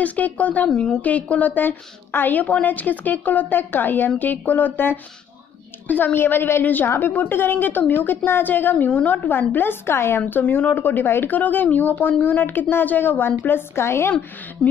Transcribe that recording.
किसके इक्वल था, म्यू के इक्वल होता है। आई अपॉन एच किसके इक्वल होता है, काई एम के इक्वल होता है। तो हम ये वाली वैल्यू जहाँ पे पुट करेंगे तो म्यू कितना आ जाएगा, mu naught 1 plus chi m। तो म्यू नॉट को डिवाइड करोगे, mu upon mu naught कितना आ जाएगा, 1 plus chi m।